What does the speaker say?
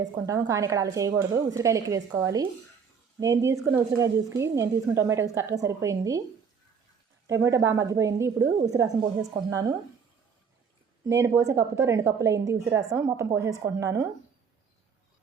వేసుకుంటాము, కానీ ఇక్కడ అలా చేయకూడదు, ఉసిరికాయలు ఎక్కువ వేసుకోవాలి. నేను తీసుకున్న ఉసిరికాయ జ్యూస్కి నేను తీసుకున్న టొమాటో జ్యూస్ కరెక్ట్గా సరిపోయింది. టొమాటో బాగా మగ్గిపోయింది. ఇప్పుడు ఉసిరి రసం పోసేసుకుంటున్నాను. నేను పోసే కప్పుతో 2 కప్పులు అయింది ఉసిరి రసం. మొత్తం పోసేసుకుంటున్నాను.